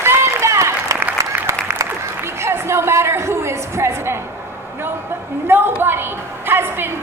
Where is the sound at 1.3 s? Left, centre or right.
Right.